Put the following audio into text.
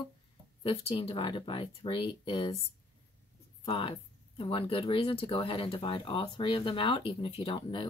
15 divided by 3 is 5. And one good reason to go ahead and divide all three of them out, even if you don't know